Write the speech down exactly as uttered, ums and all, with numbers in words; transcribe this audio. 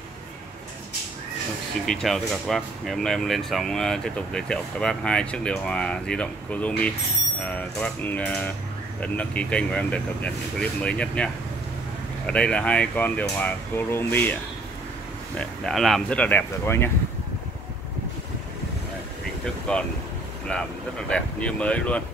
Xin kính chào tất cả các bác. Ngày hôm nay em lên sóng tiếp tục giới thiệu các bác hai chiếc điều hòa di động Kuromi. À, các bác ấn đăng ký kênh của em để cập nhật những clip mới nhất nhé. Ở đây là hai con điều hòa Kuromi ạ. Đấy, đã làm rất là đẹp rồi các bác nhé. Đấy, hình thức còn làm rất là đẹp như mới luôn.